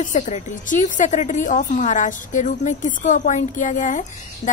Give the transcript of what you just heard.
Chief secretary of Maharashtra के रूप में किसको अपॉइंट किया गया है?